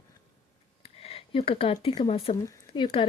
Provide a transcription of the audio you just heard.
ఈ యొక్క కార్తీక మాసం ఈ యొక్క